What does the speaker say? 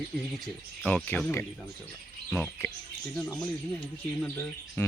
ഇഴുകിച്ചേരും. അതിന് വേണ്ടിയിട്ടാണ് ചെറുള. പിന്നെ നമ്മൾ ഇതിനെ എന്ത് ചെയ്യുന്നുണ്ട്?